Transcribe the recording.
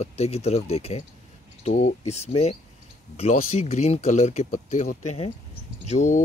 पत्ते की तरफ देखें तो इसमें glossy green colour के पत्ते होते हैं जो।